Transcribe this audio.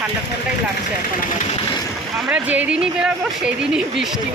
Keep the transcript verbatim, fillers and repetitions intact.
ঠান্ডা ঠান্ডাই লাগছে এখন আমার। আমরা যেই দিনই বেরোবো সেই দিনই বৃষ্টি।